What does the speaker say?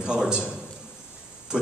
Cullerton.